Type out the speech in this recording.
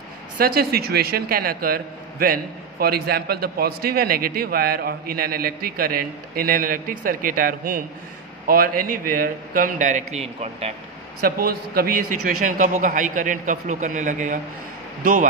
Such a situation can occur when, for example, the positive and negative wire in an electric current in an electric circuit at home or anywhere come directly in contact. Suppose कभी ये situation कब होगा, high current कब flow करने लगेगा, दो।